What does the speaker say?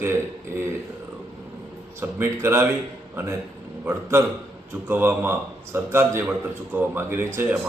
એ submit કરાવી અને વળતર ચૂકવવામાં, સરકાર જે વળતર ચૂકવવા માગી રહી છે એમાં.